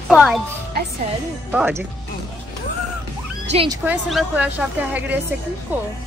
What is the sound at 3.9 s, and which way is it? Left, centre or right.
A woman's voice, centre.